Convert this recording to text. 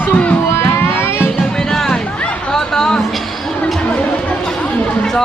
สวย ยังไม่ได้ต่อต่อ